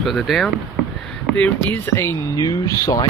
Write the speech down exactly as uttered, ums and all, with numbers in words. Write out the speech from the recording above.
Further down, there is a new site.